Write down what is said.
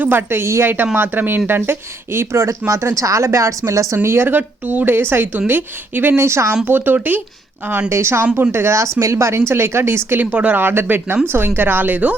But ఈ item మాత్రం ఏంటంటే ఈ ప్రోడక్ట్ మాత్రం చాలా బ్యాడ్ స్మెల్ వస్తుంది. నియర్గా 2 డేస్ అవుతుంది. ఈవెన్ నేను షాంపూ తోటి, అంటే షాంపూ ఉంటుంది కదా, ఆ స్మెల్ భరించలేక descaling powder order పెట్టినాం. సో ఇంకా రాలేదు.